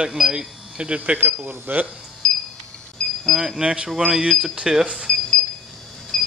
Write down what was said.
Deckmate, it did pick up a little bit. Alright, next we're going to use the TIF.